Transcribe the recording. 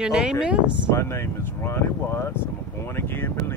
Your name is? My name is Ronnie Watts. I'm a born-again believer.